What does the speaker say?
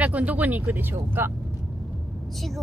らくんどこに行くでしょうか？